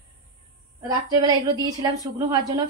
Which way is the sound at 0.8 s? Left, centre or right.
Centre.